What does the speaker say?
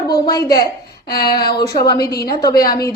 বৌমাই দেয়, ওসব আমি দিই না। তবে আমি।